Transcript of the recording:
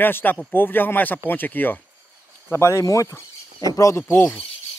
Está para o povo de arrumar essa ponte aqui, ó. Trabalhei muito em prol do povo.